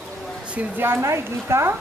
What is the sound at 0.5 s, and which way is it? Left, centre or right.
Speech, right.